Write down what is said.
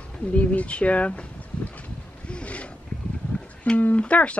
Liwietje. Daar staat.